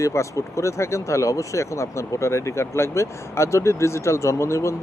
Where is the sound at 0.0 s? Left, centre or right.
Left.